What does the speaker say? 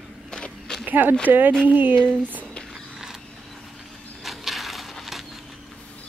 Look how dirty he is.